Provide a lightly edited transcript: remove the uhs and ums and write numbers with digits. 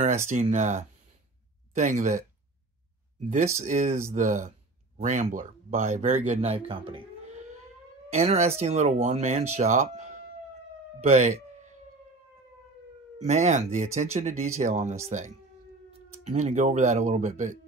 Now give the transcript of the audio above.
Interesting thing that this is the Ramblr by Very Good Knife Company. Interesting little one-man shop, but man, the attention to detail on this thing. I'm going to go over that a little bit, but